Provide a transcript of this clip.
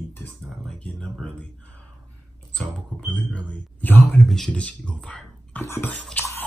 Does not like getting up early. So I woke up really early. Y'all better make sure this shit go viral. I'm not playing with y'all.